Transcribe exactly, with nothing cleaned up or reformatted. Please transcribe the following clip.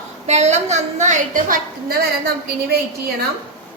വെള്ളം നന്നായിട്ട് വറ്റുന്ന വരെ നമുക്കിനി വെയിറ്റ് ചെയ്യണം.